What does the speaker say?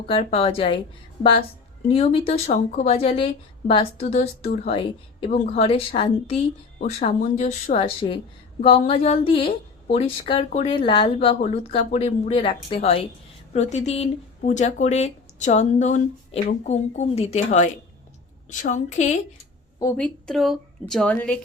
উপকার পাওয়া যায়। বা নিয়মিত শঙ্খ বাজালে বাস্তুদোষ দূর হয় এবং ঘরে শান্তি ও সামঞ্জস্য আসে। গঙ্গা জল দিয়ে পরিষ্কার করে লাল বা হলুদ কাপড়ে মুড়ে রাখতে হয়। প্রতিদিন পূজা করে চন্দন এবং কুমকুম দিতে হয়। শঙ্খে পবিত্র জল রেখে।